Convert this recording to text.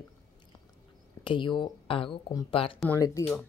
Que yo hago, comparto. Como les digo,